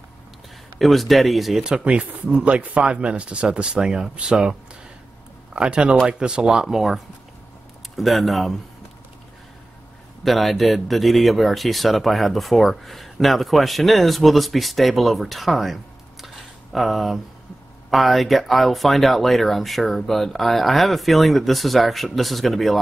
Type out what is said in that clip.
It was dead easy. It took me like 5 minutes to set this thing up. So I tend to like this a lot more than I did the DDWRT setup I had before. Now the question is, will this be stable over time? I will find out later, I'm sure, but I have a feeling that this is going to be a lot